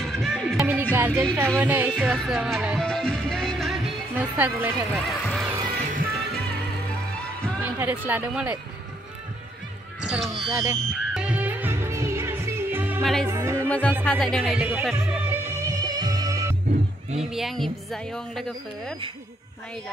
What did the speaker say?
गामिनि गारजेनफ्राबो नै सोरबा सोरबा मालाय मोसागुलायथारबाय, इन्टारेस्ट लादों मालाय, रंजादों मालाय, जि मोजां साजायदों नै लोगोफोर। नैबे आंनि बिजायं लोगोफोर। नायलाय।